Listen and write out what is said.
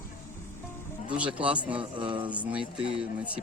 Дуже класно знайти на цій